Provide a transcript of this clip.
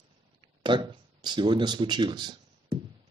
Так сегодня случилось.